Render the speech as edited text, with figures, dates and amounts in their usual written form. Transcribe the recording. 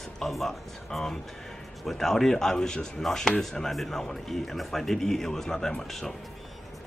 A lot. Without it, I was just nauseous and I did not want to eat. And if I did eat, it was not that much. So.